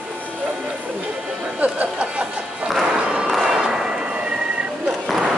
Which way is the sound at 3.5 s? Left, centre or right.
Centre.